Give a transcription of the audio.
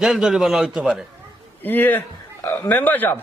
Jail জরিমানা অইতো পারে। Member sub,